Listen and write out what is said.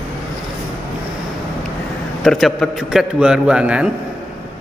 Terdapat juga dua ruangan.